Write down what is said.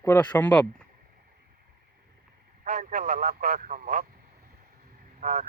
করা সম্ভব? হ্যাঁ, ইনশাল্লাহ লাভ করা সম্ভব।